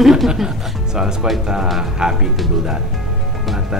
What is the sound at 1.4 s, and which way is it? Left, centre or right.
Speech, right.